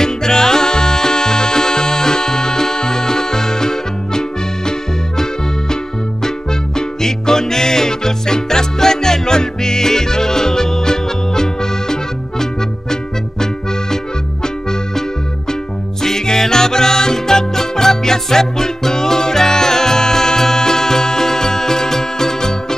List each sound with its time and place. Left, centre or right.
0.0 s music: centre
6.8 s music: centre